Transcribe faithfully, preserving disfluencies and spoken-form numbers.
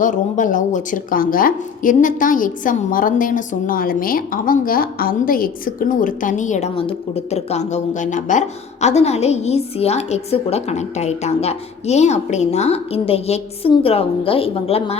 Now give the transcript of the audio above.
ரொம்ப லவ் வச்சுருக்காங்க. என்னத்தான் எக்ஸை மறந்தேன்னு சொன்னாலுமே அவங்க அந்த எக்ஸுக்குன்னு ஒரு தனி இடம் வந்து கொடுத்துருக்காங்க உங்கள் நபர். அதனாலே ஈஸியாக எக்ஸு கூட கனெக்ட் ஆகிட்டாங்க. ஏன் அப்படின்னா இந்த எக்ஸுங்கிறவங்க இவங்களை.